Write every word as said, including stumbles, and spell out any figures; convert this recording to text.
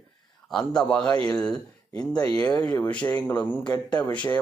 அந்த வகையில் இந்த ஏழு விஷயங்களும் கெட்ட விஷயம்.